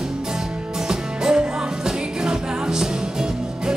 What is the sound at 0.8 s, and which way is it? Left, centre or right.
Music, centre.